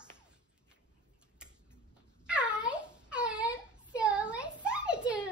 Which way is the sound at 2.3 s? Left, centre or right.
Centre.